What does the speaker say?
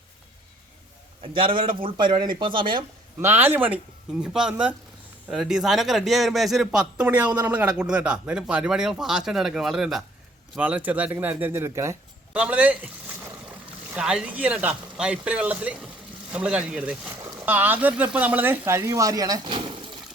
5-6 പേരുടെ ഫുൾ പരിപാടിയാണ്. ഇപ്പോൾ സമയം 4 മണി. ഇനിയിപ്പോൾ അന്ന് റെഡി സാധനമൊക്കെ റെഡിയായി വരുമ്പോൾ ഏകദേശം ഒരു 10 മണിയാവുന്ന നമ്മൾ കണക്കൂട്ടുന്നത് കേട്ടോ. എന്തായാലും പരിപാടികൾ ഫാസ്റ്റായിട്ട് നടക്കണം. വളരെ എന്താ വളരെ ചെറുതായിട്ട് ഇങ്ങനെ അരിഞ്ഞരിഞ്ഞെടുക്കണേ. അപ്പോൾ നമ്മളിത് കഴുകിയാണ് കേട്ടോ. പൈപ്പിലെ വെള്ളത്തിൽ നമ്മൾ കഴുകിയെടുത്തേ. അപ്പോൾ ആദ്യ ട്രിപ്പ് നമ്മളിത് കഴുകി വാരിയാണേ.